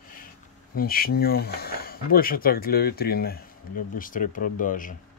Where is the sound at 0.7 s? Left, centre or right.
Centre.